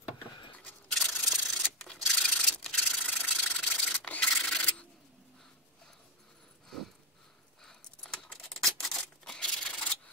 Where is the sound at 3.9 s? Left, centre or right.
Left.